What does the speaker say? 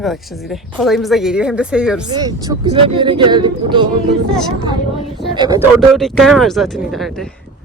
Bakacağız yine. Kolayımıza geliyor, hem de seviyoruz. Evet, çok güzel bir yere geldik burada ormanın içinde. Hayvan yüzer. Evet, orada ördekler var zaten ileride.